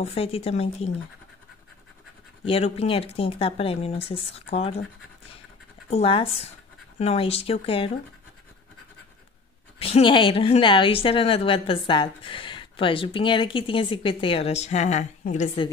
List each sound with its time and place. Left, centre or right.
0.0 s a woman's voice: left
2.4 s a woman's voice: left
5.9 s a woman's voice: left
9.8 s a woman's voice: left